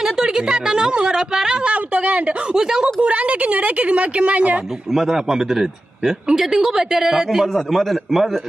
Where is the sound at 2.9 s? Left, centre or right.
Right.